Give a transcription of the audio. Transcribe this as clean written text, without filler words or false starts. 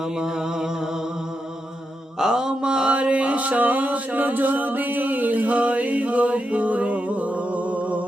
আমার স্বপ্ন যদি হয় গো পূরণ।